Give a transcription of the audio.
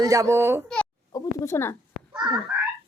যাবো। ও পুচকু শোনা।